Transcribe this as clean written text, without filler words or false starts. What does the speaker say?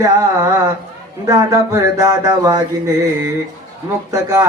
दादा पर दादा वागिने मुक्त का.